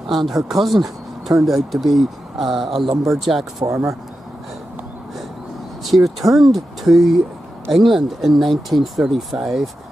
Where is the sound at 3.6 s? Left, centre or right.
Right.